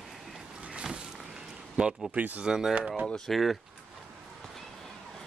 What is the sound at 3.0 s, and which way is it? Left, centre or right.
Speech, centre.